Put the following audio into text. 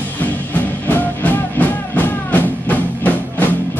(no speech)